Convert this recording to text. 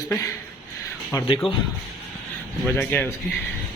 पे और देखो वजह क्या है उसकी।